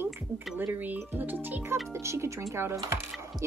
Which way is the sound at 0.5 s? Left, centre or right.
Right.